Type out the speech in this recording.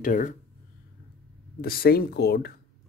Enter the same code.